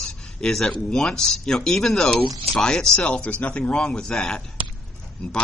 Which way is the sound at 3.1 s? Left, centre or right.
Left.